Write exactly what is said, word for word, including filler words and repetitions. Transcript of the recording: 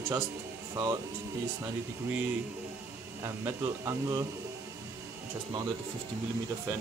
Just found this ninety degree uh, metal angle and just mounted the fifty millimeter fan.